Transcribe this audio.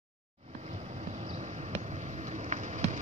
(no speech)